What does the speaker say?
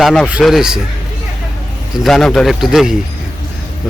দানব শুয়ে রয়েছে, তো দানবটার একটু দেখি।